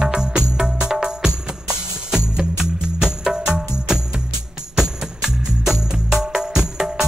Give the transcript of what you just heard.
(no speech)